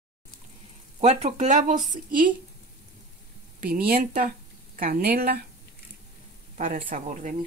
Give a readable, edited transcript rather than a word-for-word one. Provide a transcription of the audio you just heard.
4 clavos y pimienta, canela para el sabor de mi.